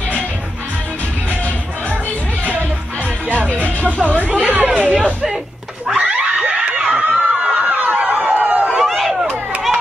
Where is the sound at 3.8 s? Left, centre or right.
Right.